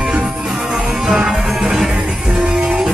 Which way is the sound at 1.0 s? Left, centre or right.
Centre.